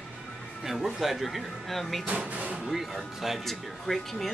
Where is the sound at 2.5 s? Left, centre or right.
Centre.